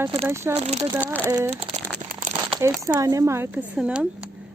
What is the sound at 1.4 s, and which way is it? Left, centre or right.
Speech, right.